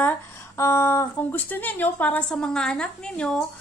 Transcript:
Kung gusto ninyo para sa mga anak ninyo,